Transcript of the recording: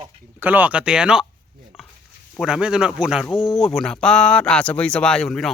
กระรอกกระแตเนาะ พู้นน่ะ แม่นตัวเนาะ พู้นน่ะ โอ้ย พู้นน่ะ ป๊าด อาสบายสบายอยู่พู้นพี่น้อง